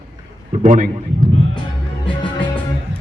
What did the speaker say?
Good morning.